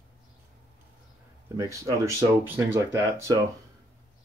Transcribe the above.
That makes other soaps, things like that. So.